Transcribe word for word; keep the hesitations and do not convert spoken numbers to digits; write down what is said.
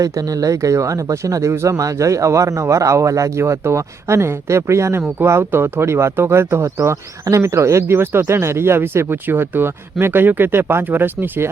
તેને લઈ ગયો અને પછીના દિવસોમાં જય અવારનવાર આવવા લાગ્યો હતો અને તે પ્રિયાને મૂકવા આવતો, થોડી વાતો કરતો હતો. અને મિત્રો, એક દિવસ તો તેણે રિયા વિશે પૂછ્યું હતું. મેં કહ્યું કે તે પાંચ વર્ષની છે.